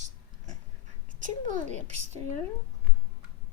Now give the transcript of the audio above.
İçin bunu yapıştırıyorum.